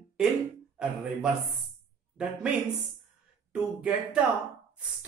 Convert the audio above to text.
in reverse. That means to get the